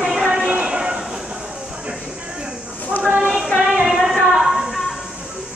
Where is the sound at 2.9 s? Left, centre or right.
Left.